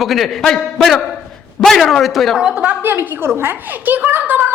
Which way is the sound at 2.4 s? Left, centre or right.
Centre.